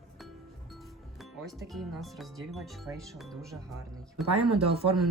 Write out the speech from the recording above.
Ось такий у нас розділювач вийшов дуже гарний. Приступаємо до оформлення.